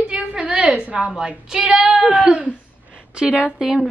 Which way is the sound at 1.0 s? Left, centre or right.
Centre.